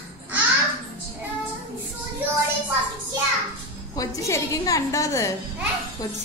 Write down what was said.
കൊച്ചു ശരിക്കും കണ്ടോ അത്? കൊച്ചു.